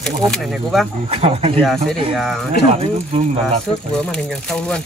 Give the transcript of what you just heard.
Cái ốp này này cô bác thì sẽ để chống xước vứa màn hình đằng sau luôn.